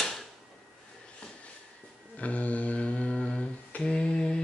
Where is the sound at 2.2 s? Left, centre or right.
Left.